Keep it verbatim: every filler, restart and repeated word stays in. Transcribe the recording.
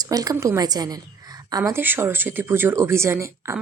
Welcome to my channel. আমাদের সরস্বতী পুজোর অভিযানে।